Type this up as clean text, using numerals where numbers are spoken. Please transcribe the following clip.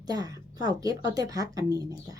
จ้า ฟ้าวเก็บเอาแต่ผักอันนี้เนี่ยจ้ะ